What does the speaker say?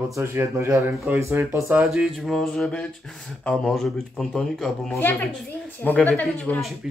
Coś jedno ziarenko i sobie posadzić może być, a może być pontonik, albo może być. Zdjęcie. Mogę wypić, bo mi się